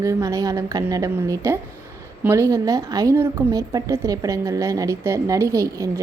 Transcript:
மலையாளம், கன்னடம் உள்ளிட்ட மொழிகளில் 500க்கும் மேற்பட்ட திரைப்படங்களில் நடித்த நடிகை என்ற.